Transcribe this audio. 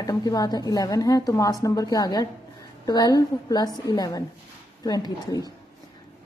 Atom की बात है 11 है, तो मास नंबर क्या आ गया 12 + 11 23।